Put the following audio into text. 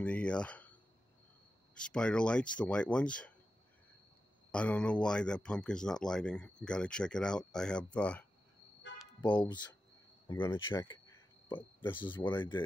The Spiderlites, the white ones. I don't know why that pumpkin's not lighting. Got to check it out. I have bulbs. I'm going to check. But this is what I did.